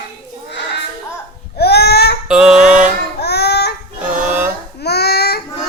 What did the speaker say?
अ. अ. अ. म.